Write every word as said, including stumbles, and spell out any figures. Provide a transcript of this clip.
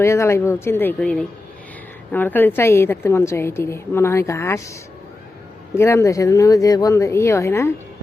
হয়ে জ্বালাইব চিন্তাই করি নাই। আমার খালি চাই থাকতে মন চায় এটি রে, মনে হয় ঘাস গ্রাম দেশের যে বন্ধ ইয়ে হয় না।